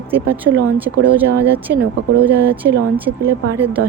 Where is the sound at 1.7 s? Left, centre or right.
Right.